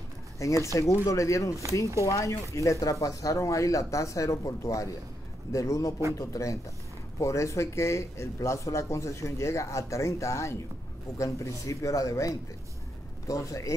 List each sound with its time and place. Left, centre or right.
0.4 s speech: left